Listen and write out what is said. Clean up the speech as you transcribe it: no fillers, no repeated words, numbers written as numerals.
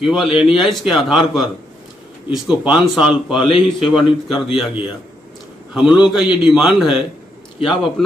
केवल NEIS के आधार पर इसको 5 साल पहले ही सेवानिवृत्त कर दिया गया। हम लोगों का ये डिमांड है कि आप अपना।